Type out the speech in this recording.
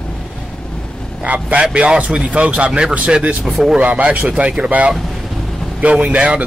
I'll be honest with you folks, I've never said this before, but I'm actually thinking about going down to